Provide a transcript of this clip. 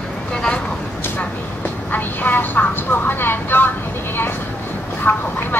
ก็ได้ผมแบบนี้ อันนี้แค่ 3 ชั่วโมงเท่านั้นก็เทคนิคง่ายๆคือทำผมให้มัน